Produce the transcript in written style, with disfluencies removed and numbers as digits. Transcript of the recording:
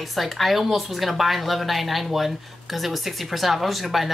Like, I almost was gonna buy an $11.99 one because it was 60% off. I was just gonna buy